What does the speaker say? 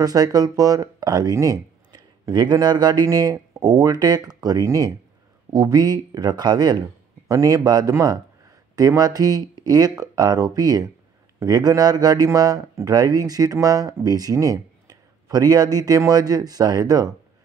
Motorcycle પર આવીને વેગનઆર ગાડીને ઓવરટેક કરીને ઊભી રખાવેલ અને બાદમાં તેમાંથી એક આરોપીએ વેગનઆર ગાડીમાં ડ્રાઇવિંગ સીટમાં બેસીને ફરિયાદી તેમજ સાહેદ.